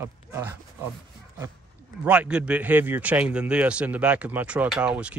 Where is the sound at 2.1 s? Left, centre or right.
Centre.